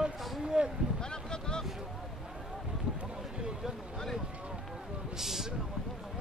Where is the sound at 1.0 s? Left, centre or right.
Left.